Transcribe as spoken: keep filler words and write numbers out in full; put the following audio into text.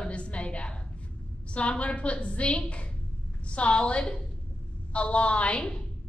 Is made out of. So I'm gonna put zinc solid, a line.